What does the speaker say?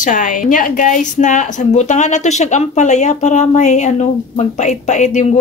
Nya guys na butangan na to siya ampalaya para may ano magpait-pait yung.